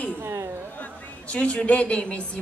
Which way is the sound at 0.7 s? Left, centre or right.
Left.